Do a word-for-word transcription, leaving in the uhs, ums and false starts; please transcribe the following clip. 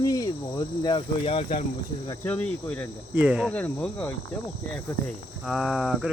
뭐 내가 그 약을 잘 못 씻어가 점이 있고 이랬는데 예. 거기는 뭔가 너무 깨끗해. 아, 그래.